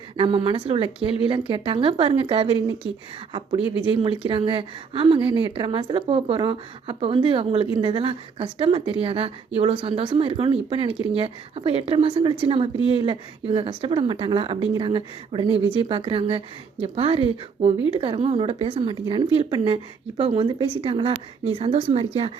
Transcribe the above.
நம்ம மனசில் உள்ள கேள்வியெல்லாம் கேட்டாங்க பாருங்கள் காவேரி இன்னைக்கு. அப்படியே விஜய் முழிக்கிறாங்க. ஆமாங்க, என்ன 8.5 மாதத்தில் போக போகிறோம். அப்போ வந்து அவங்களுக்கு இந்த இதெல்லாம் கஷ்டமாக தெரியாதா? இவ்வளோ சந்தோஷமாக இருக்கணும்னு இப்போ நினைக்கிறீங்க, அப்போ 8.5 மாதம் கழிச்சு நம்ம பிரிய இல்லை, இவங்க கஷ்டப்பட மாட்டாங்களா அப்படிங்கிறாங்க. உடனே விஜய் பார்க்குறாங்க. இங்கே பாரு, உன் வீட்டுக்காரவங்க உன்னோட பேச மாட்டேங்கிறான்னு ஃபீல் பண்ணேன், இப்போ அவங்க வந்து பேசிட்டாங்களா, நீ சந்தோஷமா இருக்கியா?